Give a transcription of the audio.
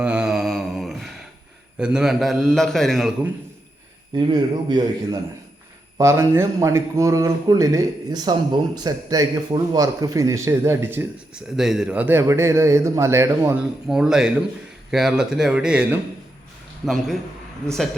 എന്ന് വേണ്ട എല്ലാ കാര്യങ്ങൾക്കും ഈ വീട് ഉപയോഗിക്കുന്നതാണ്. പറഞ്ഞ് മണിക്കൂറുകൾക്കുള്ളിൽ ഈ സംഭവം സെറ്റാക്കി full work finish ചെയ്ത് അടിച്ച് ഇത് ചെയ്ത് തരും. അത് എവിടെയായാലും, ഏത് മലയുടെ മുകളിലായാലും കേരളത്തിൽ എവിടെയായാലും നമുക്ക് ഇത് സെറ്റ്.